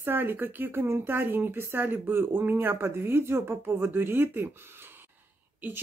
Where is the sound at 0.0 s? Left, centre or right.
Right.